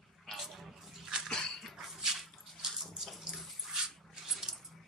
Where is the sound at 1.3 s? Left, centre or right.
Centre.